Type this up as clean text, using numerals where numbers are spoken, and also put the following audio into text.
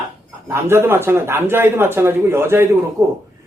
남자도 마찬가지, 남자아이도 마찬가지고 여자아이도 그렇고.